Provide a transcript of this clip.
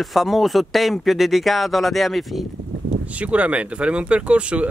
Il famoso tempio dedicato alla dea Mefite. Sicuramente faremo un percorso